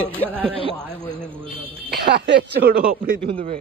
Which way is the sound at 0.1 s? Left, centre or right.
Centre.